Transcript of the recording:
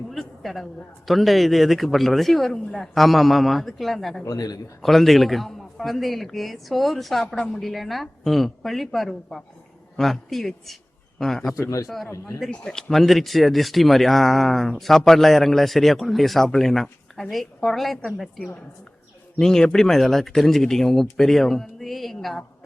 உளுத்து தடவுவேன். தொண்டை இது எதுக்கு பண்ணுறது? உச்சி வரும்ல. ஆமாம் ஆமாம் ஆமாம். அதுக்கெல்லாம் தடவு. குழந்தைகளுக்கு. குழந்தைகளுக்கு. ஆமா, குழந்தைகளுக்கு சோறு சாப்பிட முடியலன்னா கொல்லிப்பருவு பார்ப்போம். கத்தி வச்சு அப்படி. சோறை மந்திரிப்பேன். மந்திரிச்சு திஷ்டி மாதிரி. ஆ ஆ. சாப்பாடுலாம் இறங்கல சரியா, குழந்தைங்க சாப்பிடலைன்னா. அதே குரலைத்தம் தட்டி வரும். நீங்கள் எப்படிம்மா இதெல்லாம் தெரிஞ்சுக்கிட்டீங்க உங்கள் பெரியவங்க? வந்து எங்க அத்தை.